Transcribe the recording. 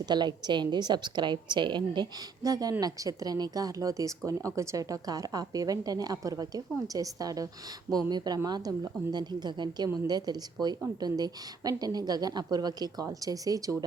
Like చేయండి, subscribe చేయండి. గగన్ నక్షత్రాన్ని కారులో తీసుకొని ఒక చోట కారు ఆపి వెంటనే అపూర్వకి ఫోన్ చేస్తాడు. భూమి ప్రమాదంలో ఉందని గగన్కి ముందే తెలిసిపోయి ఉంటుంది. వెంటనే గగన్ అపూర్వకి కాల్ చేసి చూడ.